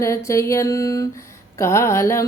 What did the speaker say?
రచయన్ కాలం.